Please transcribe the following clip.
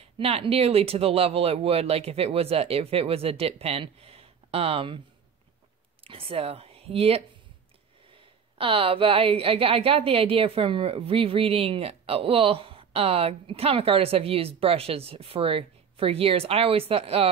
Not nearly to the level it would like if it was a dip pen. So, yep. But I got the idea from rereading, comic artists have used brushes for years. I always thought,